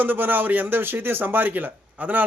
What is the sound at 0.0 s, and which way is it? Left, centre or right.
Speech, right.